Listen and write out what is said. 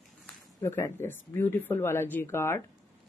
Look at this beautiful wala jacquard.